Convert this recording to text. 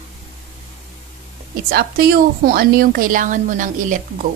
It's up to you kung ano yung kailangan mo nang i-let go.